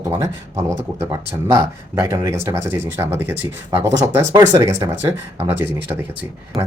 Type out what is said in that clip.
বর্তমানে ভালো মতো করতে পারছেন না। ব্রাইটনের এগেনস্টে ম্যাচে যে জিনিসটা আমরা দেখেছি, বা গত সপ্তাহে স্পার্সের এগেনস্টে ম্যাচে আমরা যে জিনিসটা দেখেছি।